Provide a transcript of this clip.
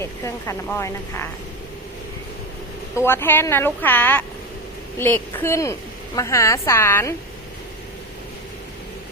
เครื่องคั้นน้ำอ้อยนะคะ ตัวแท่นนะลูกค้า เหล็กขึ้นมหาศาล